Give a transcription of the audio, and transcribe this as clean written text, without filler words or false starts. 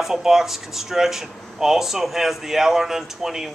Box construction also has the Allarnon